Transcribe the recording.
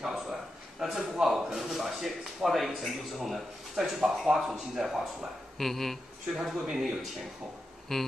跳出来。那这幅画我可能会把先画到一个程度之后呢，再去把花重新再画出来。所以它就会变成有前后。